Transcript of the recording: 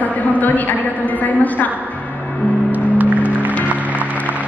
さって本当にありがとうございました。